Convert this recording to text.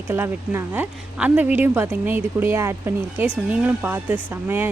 கேக்கெல்லாம் வெட்டினாங்க. அந்த வீடியோ பார்த்தீங்கன்னா இது கூடயே ஆட் பண்ணியிருக்கேன். ஸோ நீங்களும் பார்த்து செம்மையாக.